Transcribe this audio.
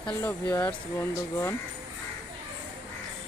Hello viewers, বন্ধুগণ।